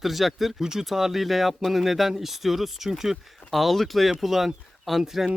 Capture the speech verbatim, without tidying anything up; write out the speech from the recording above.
Arttıracaktır. Vücut ağırlığıyla yapmanı neden istiyoruz? Çünkü ağırlıkla yapılan antrenman